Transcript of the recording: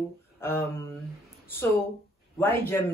So why Germany?